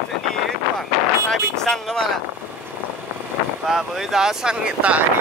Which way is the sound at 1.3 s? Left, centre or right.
Centre.